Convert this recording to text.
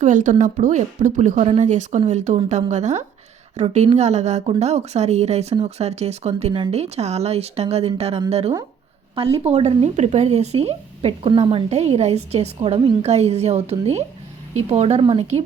వెళ్తున్నప్పుడు ఎప్పుడు పులిహోరనే చేసుకొని వెళ్తూ ఉంటాం కదా, రొటీన్గా అలా కాకుండా ఒకసారి ఈ రైస్ని ఒకసారి చేసుకొని తినండి, చాలా ఇష్టంగా తింటారు అందరూ. పల్లి పౌడర్ని ప్రిపేర్ చేసి పెట్టుకున్నామంటే ఈ రైస్ చేసుకోవడం ఇంకా ఈజీ అవుతుంది. ఈ పౌడర్ మనకి